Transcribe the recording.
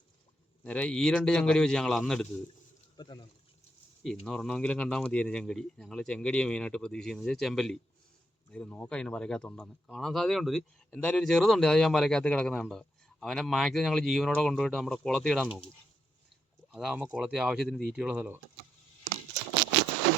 നേരെ ഈ രണ്ട് ചെങ്കടി വെച്ച് ഞങ്ങൾ അന്നെടുത്തത്. ഇന്ന് ഒരെണ്ണമെങ്കിലും കണ്ടാൽ മതിയായിരുന്നു ചെങ്കടി. ഞങ്ങൾ ചെങ്കടിയെ മെയിനായിട്ട് പ്രതീക്ഷിക്കുന്നത് ചെമ്പല്ലി. എന്തായാലും നോക്കാം അതിന് വലയ്ക്കകത്തുണ്ടെന്ന്. കാണാൻ സാധ്യതയുണ്ട്. എന്തായാലും ഒരു ചെറുതുണ്ട്, അത് ഞാൻ വലയ്ക്കകത്ത് കിടക്കുന്ന കണ്ടോ. അവനെ മാക്സിമം ഞങ്ങൾ ജീവനോടെ കൊണ്ടുപോയിട്ട് നമ്മുടെ കുളത്തിടാൻ നോക്കും. അതാകുമ്പോൾ കുളത്തിൽ ആവശ്യത്തിന് തീറ്റയുള്ള സ്ഥലമാണ്.